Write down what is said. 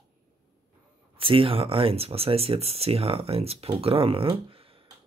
CH1, was heißt jetzt CH1 Programme?